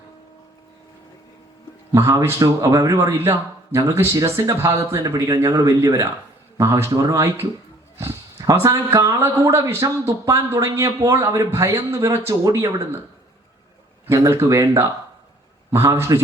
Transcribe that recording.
മഹാവിഷ്ണു, അപ്പൊ അവർ പറഞ്ഞു, ഇല്ല, ഞങ്ങൾക്ക് ശിരസിന്റെ ഭാഗത്ത് തന്നെ പിടിക്കണം, ഞങ്ങൾ വലിയവരാ. മഹാവിഷ്ണു പറഞ്ഞു, ആയിക്കൂ. അവസാനം കാളകൂട വിഷം തുപ്പാൻ തുടങ്ങിയപ്പോൾ അവർ ഭയന്ന് വിറച്ച് ഓടി അവിടുന്ന്, ഞങ്ങൾക്ക് വേണ്ട. മഹാവിഷ്ണു.